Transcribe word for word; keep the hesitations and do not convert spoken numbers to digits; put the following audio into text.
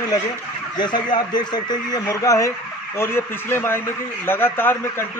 लगे। जैसा कि आप देख सकते हैं कि ये मुर्गा है और ये पिछले महीने की लगातार में कंटिन्यू।